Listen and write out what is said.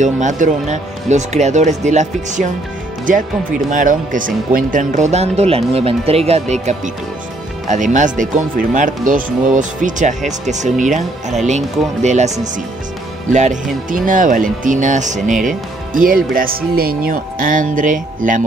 Madrona, los creadores de la ficción, ya confirmaron que se encuentran rodando la nueva entrega de capítulos, además de confirmar dos nuevos fichajes que se unirán al elenco de Las Encinas: la argentina Valentina Zenere y el brasileño André.